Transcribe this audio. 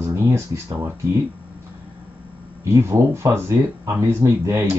Linhas que estão aqui e vou fazer a mesma ideia.